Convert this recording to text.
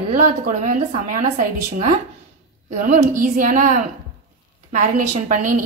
எல்லாத்துக்கூடமே வந்து செமையான சைட் டிஷ்ஷுங்க. இது ரொம்ப ஈஸியான மேரினேஷன் பண்ணி.